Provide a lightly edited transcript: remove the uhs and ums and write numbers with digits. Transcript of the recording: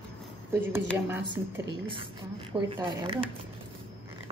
Vou dividir a massa em três, tá? Cortar ela.